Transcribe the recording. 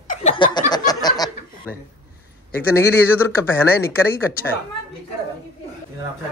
एक तो निखिल ये जो तेरे पहना है निक्कर है कि कच्छा है?